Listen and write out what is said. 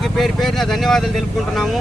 పేరు పేరున ధన్యవాదాలు తెలుపుకుంటున్నాము.